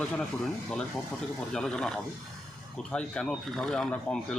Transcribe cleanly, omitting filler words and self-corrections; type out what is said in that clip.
আলোচনা করিনি, দলের পক্ষ থেকে পর্যালোচনা হবে, কোথায় কেন কিভাবে আমরা কম পেলাম।